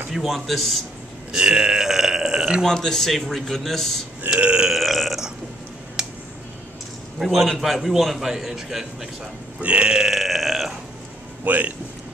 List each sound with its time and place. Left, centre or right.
0.1 s a man's voice: centre
1.3 s speech: centre
2.6 s a man's voice: centre
4.4 s burping: right
4.6 s burping: centre
6.0 s music: centre
7.2 s a man's voice: centre
9.6 s burping: right
10.0 s burping: centre
11.4 s speech: right